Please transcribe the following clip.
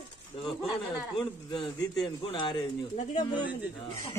देखो, कुण जीते ने कुण हारे न्यू। हाँ।